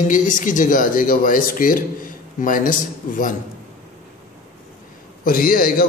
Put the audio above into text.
इसकी जगह आ जाएगा Y square minus 1 और ये आएगा।